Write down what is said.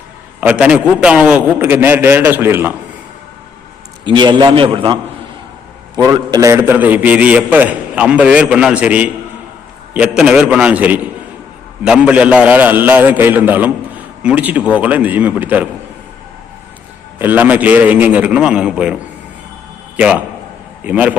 அவர் தனியாக கூப்பிட்டு அவங்க கூப்பிட்டு டேரெக்டாக சொல்லிடலாம். இங்கே எல்லாமே அப்படி தான். பொருள் எல்லாம் எடுத்துறது. இப்போ இது எப்போ 50 பேர் பண்ணாலும் சரி, எத்தனை பேர் பண்ணாலும் சரி, தம்பல் எல்லாராலும் எல்லாரும் கையில் இருந்தாலும் முடிச்சுட்டு போகல இந்த ஜிம் இப்படி தான் இருக்கும். எல்லாமே கிளியராக எங்கெங்கே இருக்கணுமோ அங்கங்கே போயிடும். ஓகேவா? இது மாதிரி.